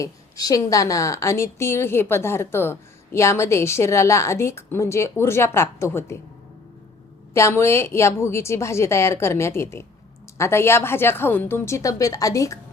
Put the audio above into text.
शेंगदाणा आणि तीळ हे पदार्थ यामध्ये शरीराला अधिक म्हणजे ऊर्जा प्राप्त होते, त्यामुळे या भोगीची भाजी तयार करण्यात येते. आता या भाज्या खाऊन तुमची तब्येत अधिक.